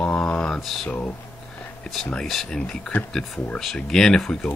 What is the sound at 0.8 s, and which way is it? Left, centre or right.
Speech, left.